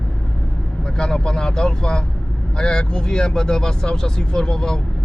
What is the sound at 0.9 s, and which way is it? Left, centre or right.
Speech, centre.